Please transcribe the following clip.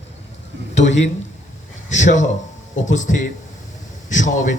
তুহিন সহ উপস্থিত সমবেত।